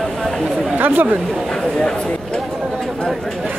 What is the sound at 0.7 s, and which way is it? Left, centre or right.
Speech, right.